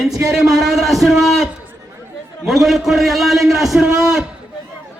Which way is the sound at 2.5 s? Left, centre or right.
Centre.